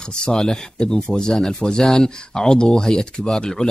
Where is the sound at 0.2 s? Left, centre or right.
Centre.